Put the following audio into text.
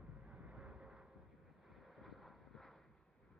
(no speech)